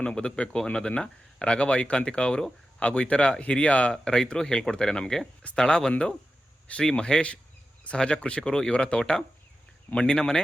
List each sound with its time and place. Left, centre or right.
0.0 s speech: centre
3.9 s speech: centre